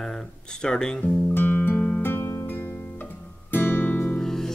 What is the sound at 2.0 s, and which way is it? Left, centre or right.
Music, left.